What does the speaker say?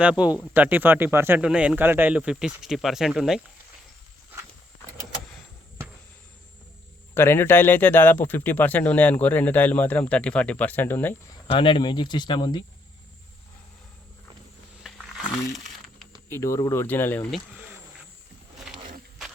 దాదాపు 30-40% ఉన్నాయి. వెనకాల టైర్లు 50-60% ఉన్నాయి. ఇంకా రెండు టైర్లు అయితే దాదాపు 50% ఉన్నాయి అనుకో. రెండు టైర్లు మాత్రం 30-40% ఉన్నాయి. Android music system ఉంది. ఈ డోర్ కూడా ఒరిజినలే ఉంది.